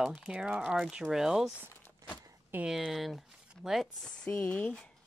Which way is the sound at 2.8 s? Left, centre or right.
Centre.